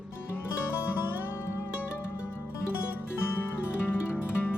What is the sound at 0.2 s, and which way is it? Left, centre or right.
Music, left.